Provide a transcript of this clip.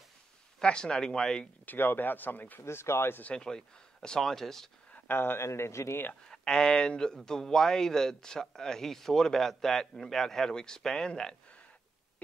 Fascinating way to go about something. This guy is essentially a scientist and an engineer. And the way that he thought about that and about how to expand that